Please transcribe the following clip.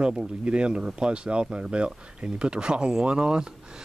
Trouble to get in to replace the alternator belt and you put the wrong one on.